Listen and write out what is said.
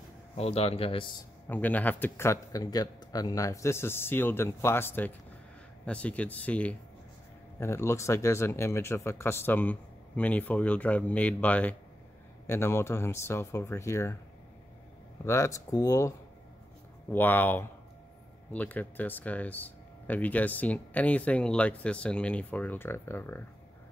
Hold on, guys. I'm gonna have to cut and get a knife. This is sealed in plastic, as you can see. And it looks like there's an image of a custom Mini 4-wheel drive made by Enomoto himself over here. That's cool. Wow. Look at this, guys. Have you guys seen anything like this in Mini 4-wheel drive ever?